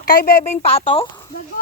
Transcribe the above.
Kay Bebeng Pato?